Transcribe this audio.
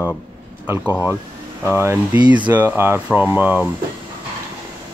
alcohol, and these are from.